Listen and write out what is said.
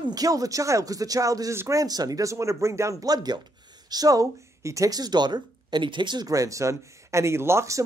Kill the child because the child is his grandson. He doesn't want to bring down blood guilt. So he takes his daughter and he takes his grandson and he locks them.